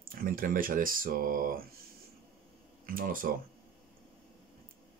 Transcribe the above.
Mentre invece adesso non lo so.